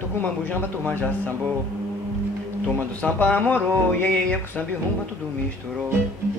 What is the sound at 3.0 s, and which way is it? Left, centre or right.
Speech, centre.